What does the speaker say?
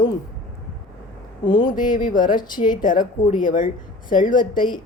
மூதேவி வறட்சியை தரக்கூடியவள், செல்வத்தை.